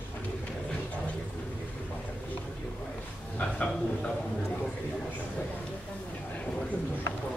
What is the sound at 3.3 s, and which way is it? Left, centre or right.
Speech, centre.